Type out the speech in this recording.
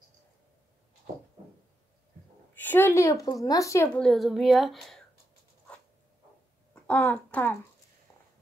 Şöyle yapıldı. Nasıl yapılıyordu bu ya? Aa, tamam.